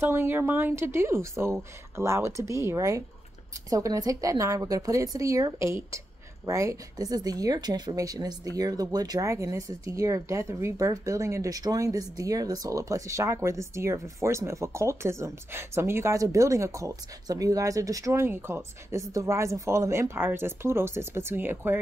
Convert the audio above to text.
Telling your mind to do. So allow it to be, right? So we're going to take that 9, we're going to put it into the year of 8, right? This is the year of transformation. This is the year of the wood dragon. This is the year of death and rebirth, building and destroying. This is the year of the solar plexus chakra. This is the year of enforcement of occultisms. Some of you guys are building occults. Some of you guys are destroying occults. This is the rise and fall of empires as Pluto sits between Aquarius.